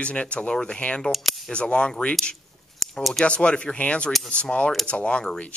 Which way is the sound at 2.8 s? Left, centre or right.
Centre.